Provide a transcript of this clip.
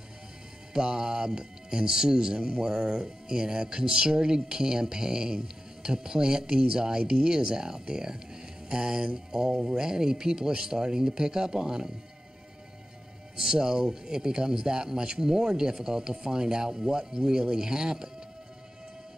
Bob and Susan were in a concerted campaign to plant these ideas out there, and already people are starting to pick up on them. So it becomes that much more difficult to find out what really happened.